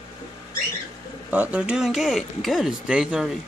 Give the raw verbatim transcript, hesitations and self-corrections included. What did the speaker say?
But they're doing good. Good. It's day thirty.